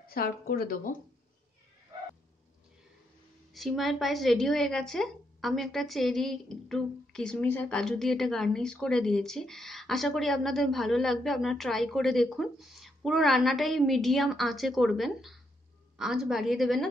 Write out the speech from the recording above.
Serve করে দেবো। সিমাইয়ের পায়েস ready হয়ে গেছে। আমি একটা চেরি, একটু কিশমিশ আর কাজু দিয়ে এটা গার্নিশ করে দিয়েছি। আশা করি আপনাদের ভালো লাগবে, আপনারা ট্রাই করে দেখুন। পুরো রান্নাটাই মিডিয়াম আঁচে করবেন, আঁচ বাড়িয়ে দেবেন না।